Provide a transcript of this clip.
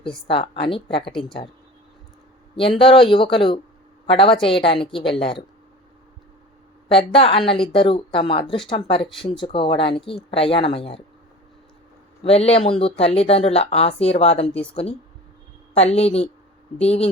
నేర్పిస్తా అని ప్రకటించాడు. ఎందరో యువకులు పడవ చేయటానికి వెళ్ళారు. పెద్ద అన్నలిద్దరూ తమ అదృష్టం పరీక్షించుకోవడానికి ప్రయాణమయ్యారు. వెళ్లే ముందు తల్లిదండ్రుల ఆశీర్వాదం తీసుకుని తల్లిని.